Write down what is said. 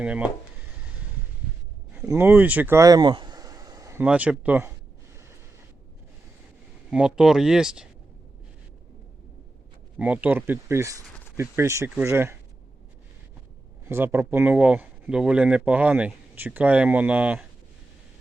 Нема. Ну і чекаємо, начебто мотор є. Мотор підписчик вже запропонував, доволі непоганий. Чекаємо на.